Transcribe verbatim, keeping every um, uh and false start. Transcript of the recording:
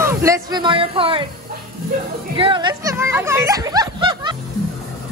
Let's play Mario Kart. Girl, let's play Mario Kart.